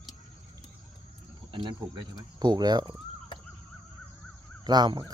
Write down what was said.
อันนั้นผูกได้ใช่ไหม ผูกแล้ว ล่าม